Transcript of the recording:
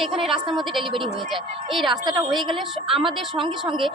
এখানে রাস্তার মধ্যে ডেলিভারি হয়ে যায়। এই রাস্তাটা হয়ে গেলে আমাদের সঙ্গে সঙ্গে।